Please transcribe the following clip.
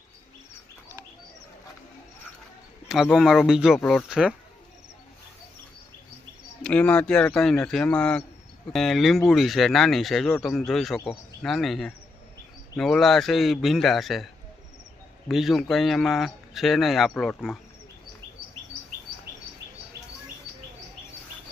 આ તો મારો બીજો પ્લોટ છે. એમાં અત્યારે કંઈ નથી. એમાં લીંબુડી છે, નાની છે, જો તમે જોઈ શકો, નાની છે. ને ઓલા છે એ ભીંડા છે. બીજું કંઈ એમાં છે નહીં આ પ્લોટમાં.